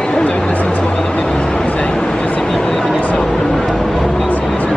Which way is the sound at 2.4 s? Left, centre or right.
Centre.